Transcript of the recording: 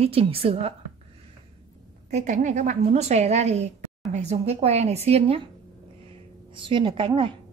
Chỉnh sửa cái cánh này, các bạn muốn nó xòe ra thì phải dùng cái que này xiên nhé, xuyên ở cánh này.